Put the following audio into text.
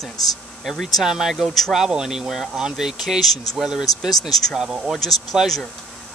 Every time I go travel anywhere on vacations, whether it's business travel or just pleasure,